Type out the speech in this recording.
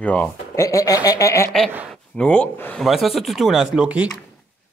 Ja. No, du weißt, was du zu tun hast, Loki.